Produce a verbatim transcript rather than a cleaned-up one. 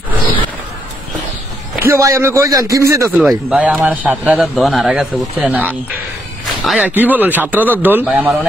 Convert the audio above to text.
কি ভাই, আপনি কই যান, কি বিষয় আছেন ভাই? ভাই আমার সাত হাজার ধন হারা গেছে বুঝছেন। আমি আয়া কি বলেন, সাত হাজার ধন? ভাই আমার অনেক।